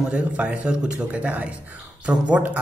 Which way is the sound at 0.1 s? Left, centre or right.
Centre.